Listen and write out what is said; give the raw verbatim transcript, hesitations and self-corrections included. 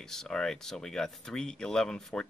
All right, so we got three, eleven, fourteen.